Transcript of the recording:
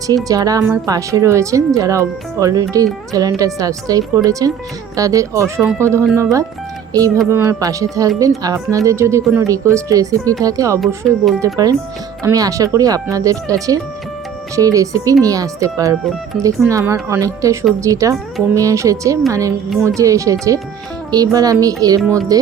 যারা আমার পাশে রয়েছেন, যারা অলরেডি চ্যানেলটা সাবস্ক্রাইব করেছেন, তাদের অসংখ্য ধন্যবাদ। এইভাবে আমার পাশে থাকবেন। আর আপনাদের যদি কোনো রিকোয়েস্ট রেসিপি থাকে অবশ্যই বলতে পারেন, আমি আশা করি আপনাদের কাছে সেই রেসিপি নিয়ে আসতে পারবো। দেখুন আমার অনেকটা সবজিটা কমে এসেছে, মানে মজে এসেছে। এইবার আমি এর মধ্যে